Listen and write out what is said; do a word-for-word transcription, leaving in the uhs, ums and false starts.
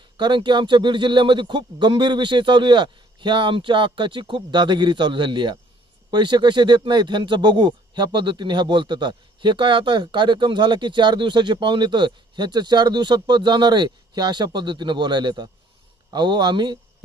कारण की आमच्या बीड जिल्ह्यामध्ये खूप गंभीर विषय चालू आहे. ह्या आमच्या अक्काची खूप दादागिरी चालू झाली आहे. पैसे कसे देत नाहीत ह्यांचं बघू, ह्या पद्धतीने ह्या बोलतात. हे काय आता कार्यक्रम झाला की चार दिवसाचे पाहुणे तर ह्याचं चार दिवसात पद जाणार आहे, हे अशा पद्धतीने बोलायला येतात. अहो आम्ही.